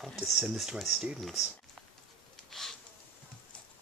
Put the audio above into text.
I'll have to send this to my students.